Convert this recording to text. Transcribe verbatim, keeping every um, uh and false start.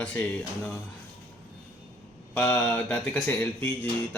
Kasi ano, pa dati kasi L P G.